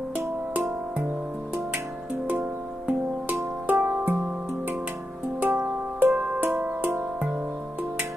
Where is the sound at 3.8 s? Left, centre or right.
Right.